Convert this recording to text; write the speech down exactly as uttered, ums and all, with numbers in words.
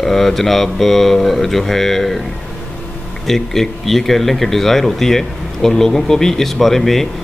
जनाब जो है एक एक ये कह लें कि डिज़ायर होती है और लोगों को भी इस बारे में।